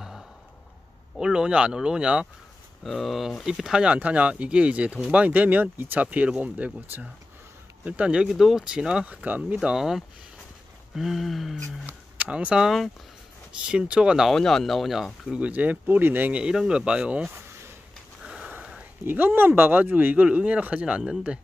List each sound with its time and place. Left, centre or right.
1.1 s speech: centre
2.8 s speech: centre
8.3 s speech: centre; by 9.6 s right
9.6 s speech: centre
12.2 s speech: centre
12.6 s speech: centre
13.7 s speech: centre
14.3 s speech: centre
15.3 s speech: right
18.2 s a sound: centre
19.0 s speech: right